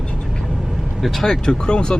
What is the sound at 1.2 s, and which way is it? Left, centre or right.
Speech, centre.